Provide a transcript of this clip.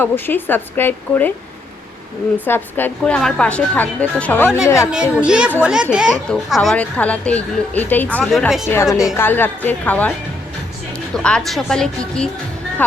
অবশ্যই সাবস্ক্রাইব করে আমার পাশে থাকবে। তো সবাই মিলে রাত্রে বসে খেতে। তো খাবারের থালাতে এইটাই ছিল রাত্রে, মানে কাল রাত্রের খাবার। তো আজ সকালে কি কি।